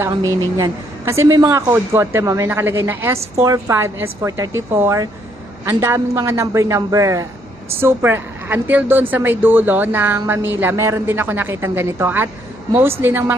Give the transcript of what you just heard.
Ang meaning niyan. Kasi may mga code-code mo, may nakalagay na S45, S434, ang daming mga number-number. Super, until doon sa may dulo ng Mamila, meron din ako nakitang ganito. At mostly ng mga